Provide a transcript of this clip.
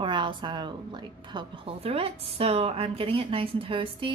Or else I'll like poke a hole through it. So I'm getting it nice and toasty.